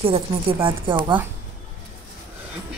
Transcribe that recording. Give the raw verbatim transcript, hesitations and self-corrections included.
के रखने के बाद क्या होगा?